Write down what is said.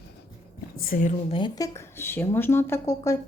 Цей рулетик ще можна таку.